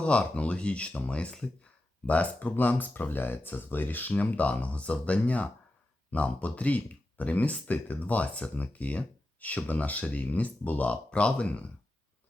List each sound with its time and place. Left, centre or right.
0.0 s speech: left
2.0 s speech: left